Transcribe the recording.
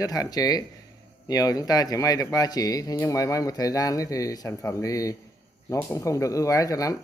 Rất hạn chế. Nhiều chúng ta chỉ may được 3 chỉ, thế nhưng mà may một thời gian ấy thì sản phẩm thì nó cũng không được ưu ái cho lắm.